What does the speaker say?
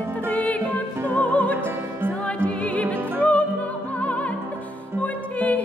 Blut sah die Betrunkene an und die.